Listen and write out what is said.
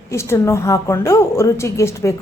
ಇಷ್ಟನ್ನು ಹಾಕ್ಕೊಂಡು ರುಚಿಗೆ ಎಷ್ಟು ಬೇಕು.